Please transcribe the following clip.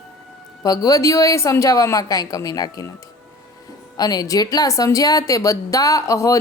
ભગવદીઓએ સમજાવવામાં કાંઈ કમી નાખી નથી અને જેટલા સમજ્યા તે બધા.